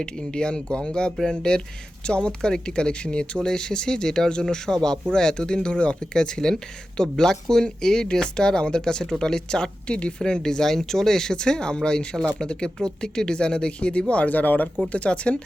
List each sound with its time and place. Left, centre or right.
0.0 s speech: left
14.1 s speech: left
14.9 s speech: left